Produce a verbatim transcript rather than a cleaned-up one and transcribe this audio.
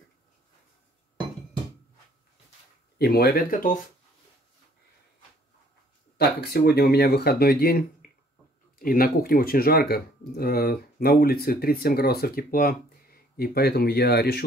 И мой обед готов. Так как сегодня у меня выходной день, и на кухне очень жарко, на улице тридцать семь градусов тепла, и поэтому я решил